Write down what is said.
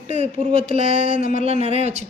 புருவத்தில் இந்த மாதிரிலாம் நிறையா வச்சுட்டு.